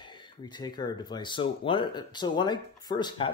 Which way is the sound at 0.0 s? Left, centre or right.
Centre.